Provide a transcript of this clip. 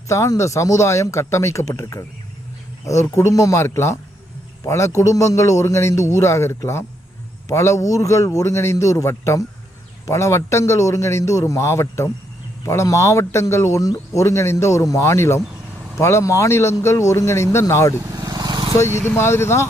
தான் இந்த சமுதாயம் கட்டமைக்கப்பட்டிருக்கிறது. அது ஒரு குடும்பமாக இருக்கலாம், பல குடும்பங்கள் ஒருங்கிணைந்து ஊராக இருக்கலாம், பல ஊர்கள் ஒருங்கிணைந்து ஒரு வட்டம், பல வட்டங்கள் ஒருங்கிணைந்து ஒரு மாவட்டம், பல மாவட்டங்கள் ஒருங்கிணைந்த ஒரு மாநிலம், பல மாநிலங்கள் ஒருங்கிணைந்த நாடு. ஸோ இது மாதிரி தான்.